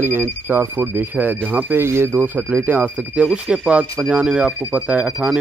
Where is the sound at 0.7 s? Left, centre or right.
Right.